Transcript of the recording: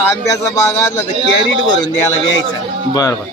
आंब्याचा बाग असला तर कॅरेट भरून द्यायला यायचा. बरं बरं.